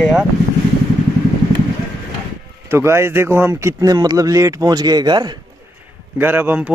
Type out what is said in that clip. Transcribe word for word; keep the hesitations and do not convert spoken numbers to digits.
यार। तो गाइस देखो हम कितने मतलब लेट पहुंच गए घर। घर अब हम।